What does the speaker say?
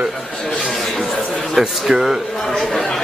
Est-ce que